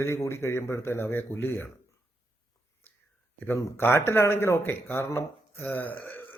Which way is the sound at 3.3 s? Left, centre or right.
Left.